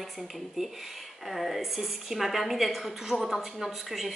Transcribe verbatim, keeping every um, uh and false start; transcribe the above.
Que c'est une qualité. Euh, c'est ce qui m'a permis d'être toujours authentique dans tout ce que j'ai.